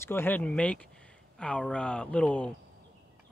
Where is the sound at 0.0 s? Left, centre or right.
Centre.